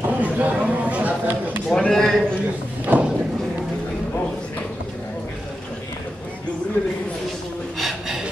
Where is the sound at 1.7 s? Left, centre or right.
Centre.